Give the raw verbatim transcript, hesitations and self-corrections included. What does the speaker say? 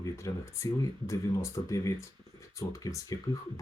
Повітряних цілей, дев'яносто дев'ять відсотків з яких.